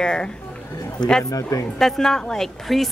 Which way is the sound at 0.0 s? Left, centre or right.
Centre.